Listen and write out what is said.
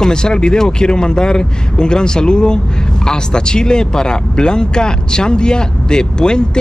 Comenzar el video, quiero mandar un gran saludo hasta Chile para Blanca Chandia de Puente